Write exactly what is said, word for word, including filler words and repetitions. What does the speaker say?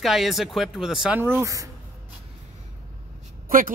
Guy is equipped with a sunroof. Quick